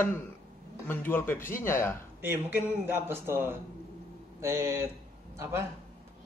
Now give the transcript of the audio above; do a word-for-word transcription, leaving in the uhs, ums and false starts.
Menjual Pepsinya ya. Iya, mungkin apa tuh? Eh apa?